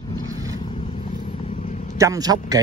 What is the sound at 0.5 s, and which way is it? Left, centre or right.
Vehicle, centre.